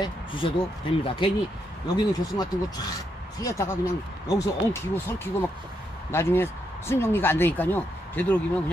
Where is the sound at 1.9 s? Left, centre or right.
Centre.